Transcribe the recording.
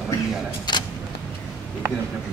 समझ नहीं आ रहा है। एक दिन अपने।